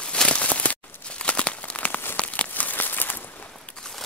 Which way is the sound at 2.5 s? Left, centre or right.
Left.